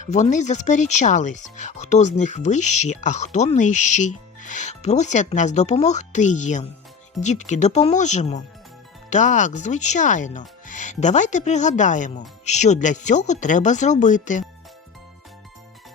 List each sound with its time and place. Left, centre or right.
0.0 s speech: left